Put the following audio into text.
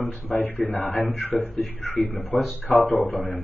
Zum Beispiel eine handschriftlich geschriebene Postkarte oder einen